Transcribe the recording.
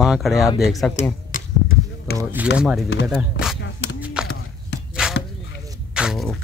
वहाँ खड़े हैं, आप देख सकते हैं। तो ये हमारी विकेट है। तो।